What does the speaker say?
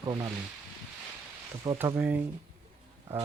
প্রণালী। তো প্রথমেই।